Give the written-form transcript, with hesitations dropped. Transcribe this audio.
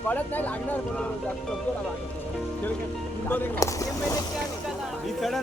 पडत नाही, लागणार कोणाला जास्त.